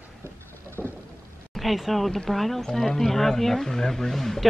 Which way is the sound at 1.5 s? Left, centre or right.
Centre.